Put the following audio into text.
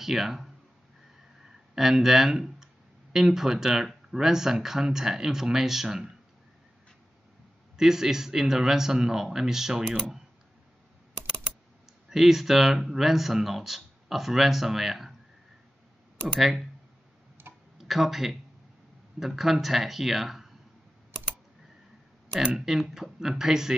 Here, and then input the ransom contact information. This is in the ransom note. Let me show you. Here is the ransom note of ransomware. Okay, copy the contact here and input and paste.